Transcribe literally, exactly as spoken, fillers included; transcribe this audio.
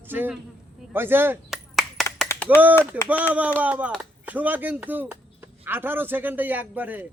হয়েছে, গুড, বাহ বাহ বাহ বাহ। শোভা কিন্তু আঠারো সেকেন্ডেই একবারে।